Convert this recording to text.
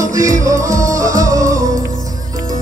Vivo.